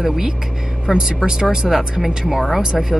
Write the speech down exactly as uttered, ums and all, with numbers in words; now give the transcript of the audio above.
The week from Superstore, so that's coming tomorrow. So I feel